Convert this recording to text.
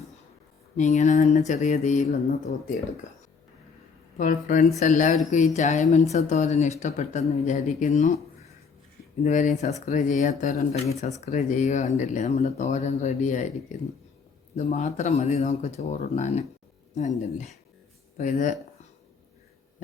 ഇനി ഇങ്ങനെ തന്നെ ചെറിയ തീയിലൊന്ന് തോത്തിയെടുക്കുക. അപ്പോൾ ഫ്രണ്ട്സ്, എല്ലാവർക്കും ഈ ചായ മനസ്സത്തോരൻ ഇഷ്ടപ്പെട്ടെന്ന് വിചാരിക്കുന്നു. ഇതുവരെയും സബ്സ്ക്രൈബ് ചെയ്യാത്തവരുണ്ടെങ്കിൽ സബ്സ്ക്രൈബ് ചെയ്യുക. കണ്ടില്ലേ, നമ്മുടെ തോരൻ റെഡിയായിരിക്കുന്നു. ഇത് മാത്രം മതി നമുക്ക് ചോറുണ്ണാൻ. കണ്ടില്ലേ? അപ്പോൾ ഇത്.